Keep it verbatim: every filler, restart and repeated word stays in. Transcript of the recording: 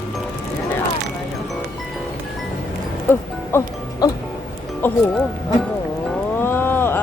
เดี๋ยวเดี๋ยว โอ้โอ้โอ้ โอ้โห โอ้โห